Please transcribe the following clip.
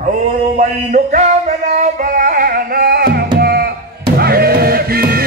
Paulo mainũka mena Baranaba.